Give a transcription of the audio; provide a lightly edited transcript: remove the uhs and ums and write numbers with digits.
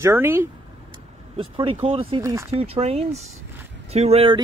Journey. It was pretty cool to see these two trains, two rarities.